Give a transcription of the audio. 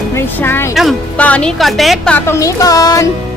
ไม่ใช่ต่อนี้ก่อนเต็กต่อตรงนี้ก่อน